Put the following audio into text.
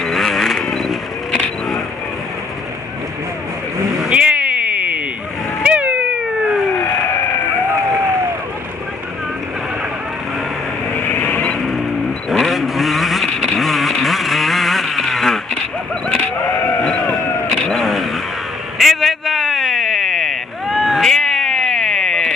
イエーイ。えぞえぞ。イエーイ。